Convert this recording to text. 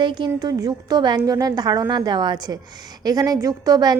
কিন্তু যুক্ত ব্যঞ্জনের ধারণা দেওয়া আছে। এখানে যুক্ত ব্যঞ্জন।